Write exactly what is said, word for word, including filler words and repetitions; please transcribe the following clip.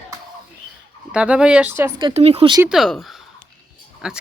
দাদা ভাই আসছে আজকে, তুমি খুশি তো?